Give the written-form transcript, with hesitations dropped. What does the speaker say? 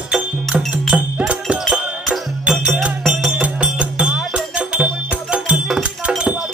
என்ன கடவுள் பாதம்.